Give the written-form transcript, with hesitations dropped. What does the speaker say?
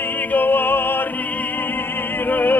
Guarire.